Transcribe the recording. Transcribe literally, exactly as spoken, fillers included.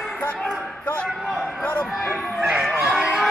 Cut, cut, cut him.